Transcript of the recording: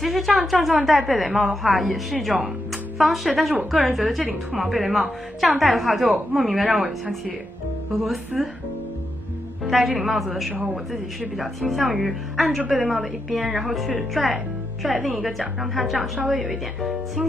其实这样正正的戴贝雷帽的话，也是一种方式，但是我个人觉得这顶兔毛贝雷帽这样戴的话，就莫名的让我想起俄罗斯。戴这顶帽子的时候，我自己是比较倾向于按住贝雷帽的一边，然后去拽拽另一个角，让它这样稍微有一点倾。